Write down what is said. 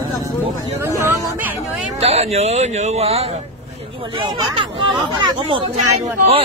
Nhớ bố mẹ nhớ em. Chắc là nhớ quá. Nhưng mà liều quá. Có một không hai luôn. Thôi.